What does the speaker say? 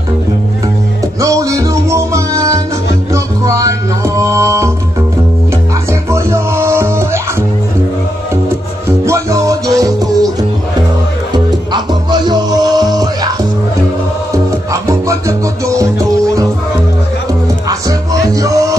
No little woman, no cry, no. I said, boy, yo, boy, yo, yo, yo. I go, boy, yo, yeah. I go, boy, yo, yo, yo. I said, boy, yo.